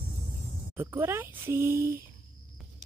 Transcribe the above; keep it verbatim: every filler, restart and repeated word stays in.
Look what I see.